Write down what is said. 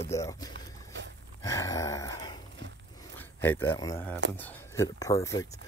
Though. Hate that when that happens. Hit it perfect.